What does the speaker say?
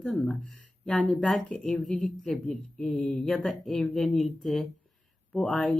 Mı? Yani belki evlilikle bir ya da evlenildi, bu aile.